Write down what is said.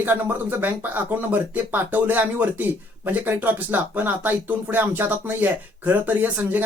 Card number, तुमचं bank account number ते पाठवलंय आम्ही वरती, म्हणजे कलेक्टर ऑफिसला. पण आता इथून पुढे आमच्या हातात नाही आहे. खरं तर हे संजय.